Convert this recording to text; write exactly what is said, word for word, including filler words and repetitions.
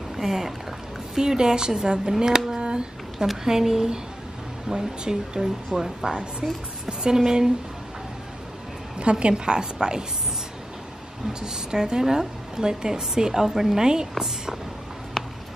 Add a few dashes of vanilla, some honey, one, two, three, four, five, six, cinnamon, pumpkin pie spice. And just stir that up, let that sit overnight.